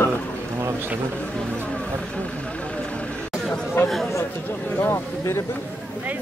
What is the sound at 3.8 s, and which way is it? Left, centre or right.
Speech, left.